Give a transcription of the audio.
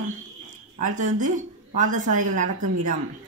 அடுத்தது வந்து பாதசாரிகள் நடக்கும் இடம்.